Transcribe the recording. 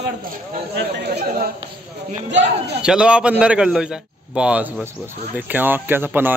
चलो आप अंदर कर लो इसे। बस बस बस बस, देखें आँख कैसा पना।